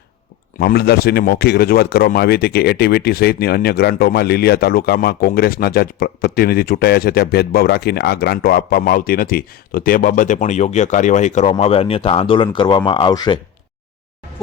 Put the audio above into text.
મામલતદારશ્રીને મૌખિક રજૂઆત કરવામાં આવી હતી કે એટીવીટી સહિતની અન્ય ગ્રાન્ટોમાં લીલિયા તાલુકામાં કોંગ્રેસના જ્યાં પ્રતિનિધિ ચૂંટાયા છે ત્યાં ભેદભાવ રાખીને આ ગ્રાન્ટો આપવામાં આવતી નથી, તો તે બાબતે પણ યોગ્ય કાર્યવાહી કરવામાં આવે, અન્યથા આંદોલન કરવામાં આવશે.